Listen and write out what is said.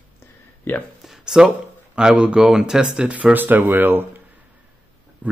Yeah, so I will go and test it. First I will